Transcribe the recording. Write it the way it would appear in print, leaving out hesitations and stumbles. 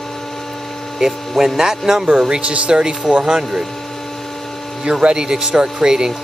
When that number reaches 3,400, you're ready to start creating